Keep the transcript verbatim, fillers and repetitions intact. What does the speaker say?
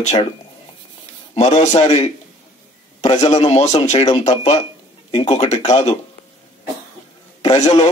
వచ్చాడు. మరోసారి ప్రజలను మోసం చేయడం తప్ప ఇంకొకటి కాదు. ప్రజలు.